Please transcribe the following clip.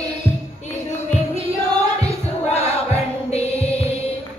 ಇದು ವಿಧಿಯೋಡಿಸುವ ಬಂಡಿ.